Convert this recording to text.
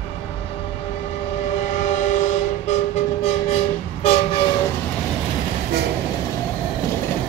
(no speech)